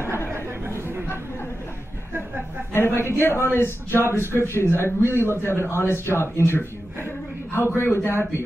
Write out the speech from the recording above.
And if I could get honest job descriptions, I'd really love to have an honest job interview. How great would that be?